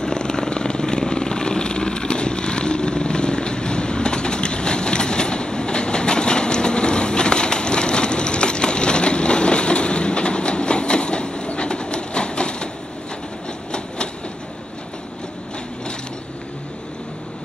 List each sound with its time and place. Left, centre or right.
0.0 s vehicle: centre
13.7 s train: left